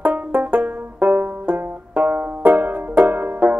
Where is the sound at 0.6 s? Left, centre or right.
Right.